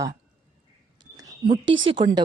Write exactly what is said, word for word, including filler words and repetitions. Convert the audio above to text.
ಮುಟ್ಟಿಸಿಕೊಂಡ.